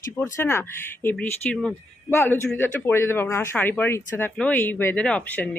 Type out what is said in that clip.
পড়ছে না, এই বৃষ্টির মধ্যে ভালো চুড়িদারটা পরে যেতে পারবো না। আর শাড়ি পরার ইচ্ছা থাকলেও এই ওয়েদারে অপশন নেই।